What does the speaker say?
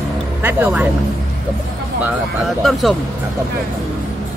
ผัดเปรี้ยวหวาน กับปลากระบอก ต้มส้ม ครับ ต้มส้มครับ